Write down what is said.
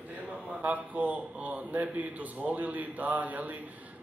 Temama kako ne bi dozvolili da, jeli,